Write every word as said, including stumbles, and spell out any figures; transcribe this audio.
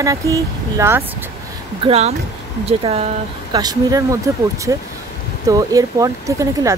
নাকি লাস্ট গ্রাম যেটা কাশ্মীরের মধ্যে পড়ছে, তো এরপর থেকে নাকি।